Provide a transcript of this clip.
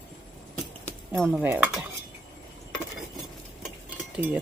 ഒന്ന് വേവട്ടെ. തീ.